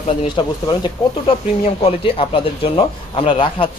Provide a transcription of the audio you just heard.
আপনার জিনিসটা বুঝতে পারবেন যে কতটা প্রিমিয়াম কোয়ালিটি আপনাদের জন্য আমরা রাখার।